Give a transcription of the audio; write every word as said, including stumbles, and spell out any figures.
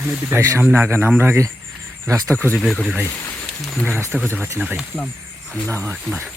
ভাই সামনে আগান, আমরা আগে রাস্তা খুঁজে বের করি ভাই, আমরা রাস্তা খুঁজে পাচ্ছি না ভাই। আল্লাহু আকবার।